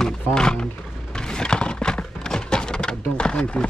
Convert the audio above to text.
Can't find. I don't think these